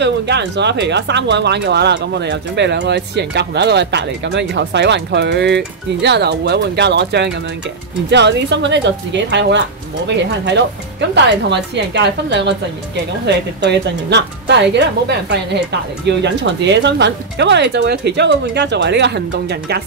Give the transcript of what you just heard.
玩家人數啦，譬如而家三個人玩嘅話啦，咁我哋又準備兩個嘅次人格同埋一個嘅達尼咁樣，然後洗勻佢，然之後就每位玩家攞一張咁樣嘅，然之後啲身份咧就自己睇好啦，唔好俾其他人睇到。咁達尼同埋次人格係分兩個陣營嘅，咁佢哋敵對嘅陣營啦。達尼記得唔好俾人發現你係達尼，要隱藏自己嘅身份。咁我哋就會有其中一個玩家作為呢個行動人格。